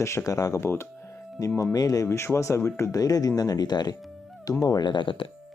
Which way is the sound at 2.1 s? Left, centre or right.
Left.